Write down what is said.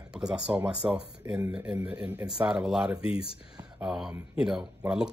Because I saw myself inside of a lot of these, you know, when I looked